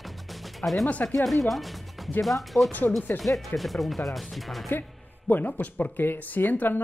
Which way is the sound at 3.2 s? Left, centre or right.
Left.